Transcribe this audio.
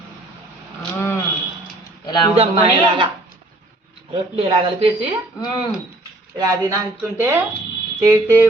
ఇలా వండుకొని ఇదమ్మా ఇలాగా రొట్టెలు ఇలా కలిపేసి ఇలా తినంటుంటే చేతే.